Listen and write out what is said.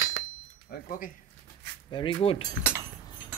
Okay. Very good.